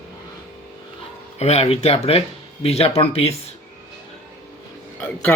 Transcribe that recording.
હવે આવી રીતે આપણે બીજા પણ પીસ.